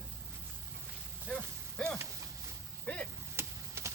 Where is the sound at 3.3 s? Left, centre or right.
Centre.